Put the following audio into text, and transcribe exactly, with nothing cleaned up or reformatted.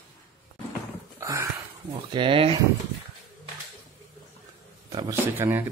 Oke, kita bersihkan ya.